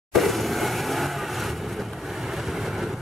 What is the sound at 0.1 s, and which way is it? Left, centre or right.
Vehicle, centre.